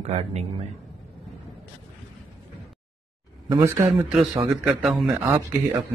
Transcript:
Gardening में। नमस्कार मित्रों, स्वागत करता हूं मैं आपके ही अपने।